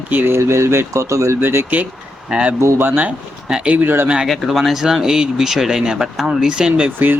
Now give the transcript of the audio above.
কি rail velvet, কত ভেলভেটের cake বউ বানায়। হ্যাঁ, এই ভিডিওটা আমি আগে একটা বানাইছিলাম এই বিষয়টাই নিয়ে, বাট এখন রিসেন্ট ভাই।